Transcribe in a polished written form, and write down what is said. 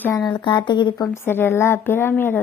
ಚಾನல் கார்த்திகை தீபம் சீரியலில் அபிராமியோட.